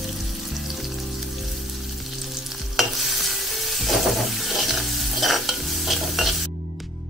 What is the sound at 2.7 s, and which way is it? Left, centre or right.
Stir, centre.